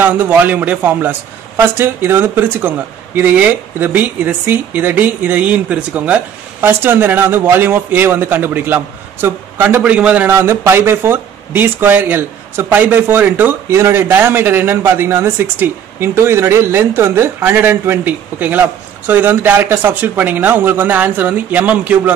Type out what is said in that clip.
வந்து வால்யூமுடைய formulas. First இதை வந்து பிரிச்சுக்கோங்க. இது ஏ, இது பி, இது சி, இது டி, இது இன்னு பிரிச்சுக்கோங்க. ஃபர்ஸ்ட் வந்து என்னன்னா வந்து வால்யூம் ஆஃப் ஏ வந்து கண்டுபிடிக்கலாம். ஸோ கண்டுபிடிக்கும் போது என்னன்னா வந்து pi by 4 d square L. So pi by 4 into இதனுடைய டயாமீட்டர் என்னன்னு பார்த்தீங்கன்னா வந்து 60 இன்டூ இதனுடைய லென்த் வந்து 120. ஓகேங்களா? ஸோ இதை வந்து டேரெக்டாக சப்ஸ்டியூட் பண்ணீங்கன்னா உங்களுக்கு வந்து ஆன்சர் வந்து எம்எம் கியூப்ல.